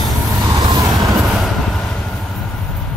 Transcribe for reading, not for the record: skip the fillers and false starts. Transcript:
(no speech)